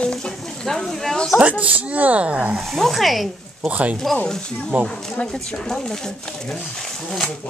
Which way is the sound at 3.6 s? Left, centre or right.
Right.